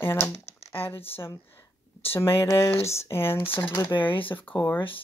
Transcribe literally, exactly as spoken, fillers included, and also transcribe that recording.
And I've added some tomatoes and some blueberries, of course.